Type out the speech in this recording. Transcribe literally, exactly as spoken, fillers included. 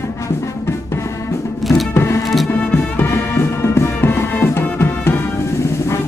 (no speech)